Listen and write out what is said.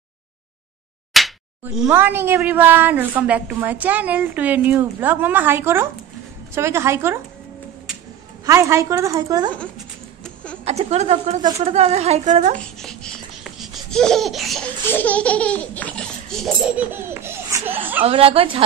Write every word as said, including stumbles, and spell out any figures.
Good morning everyone, welcome back to my channel, to a new blog. মামা high করো, সবাইকে high করো, high high করে দাও, হাই করে দাও। আচ্ছা করে দাও, করে দাও, করে দাও, হাই করে দাও। আমরা এখন।